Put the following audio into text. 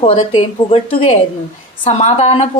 ബോധത്തെയും പുകഴ്ത്തുകയായിരുന്നു. സമാധാന.